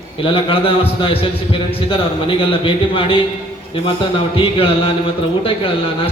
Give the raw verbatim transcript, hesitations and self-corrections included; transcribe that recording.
ಇಲ್ಲೆಲ್ಲ ಕಳೆದ ವರ್ಷದ S L C parents ಇದ್ದಾರೆ, ಅವ್ರ ಮನೆಗೆಲ್ಲ ಭೇಟಿ ಮಾಡಿ, ನಿಮ್ಮ ಹತ್ರ ನಾವು ಟೀ ಕೇಳಲ್ಲ, ನಿಮ್ಮ ಹತ್ರ ಊಟ ಕೇಳಲ್ಲ.